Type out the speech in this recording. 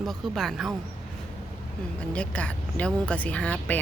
บ่คือบ้านเฮา บรรยากาศ เดี๋ยวบุ๋มก็สิหาแปลง